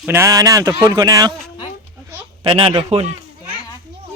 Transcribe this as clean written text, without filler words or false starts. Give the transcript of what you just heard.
คุณอา น้ำตัวพุ่นคุณเอา ไปน้ำตัวพุ่น.